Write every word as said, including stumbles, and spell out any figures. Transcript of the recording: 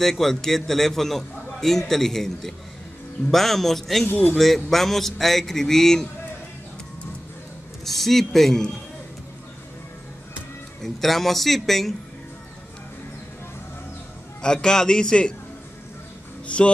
De cualquier teléfono inteligente. Vamos en Google, vamos a escribir Zipen. Entramos a Zipen. Acá dice.